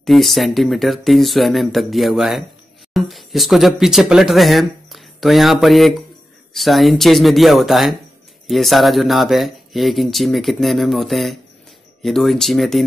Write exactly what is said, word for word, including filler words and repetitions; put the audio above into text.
तीस सेंटीमीटर तीन सौ एम एम तक दिया हुआ है। इसको जब पीछे पलटते हैं तो यहाँ पर ये इंचेज में दिया होता है। ये सारा जो नाप है, एक इंची में कितने एम एम होते हैं, ये दो इंची में, तीन।